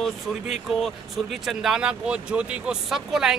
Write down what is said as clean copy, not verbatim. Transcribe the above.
सुरभि को, सुरभि चंदाना को, ज्योति को, सबको लाएंगे।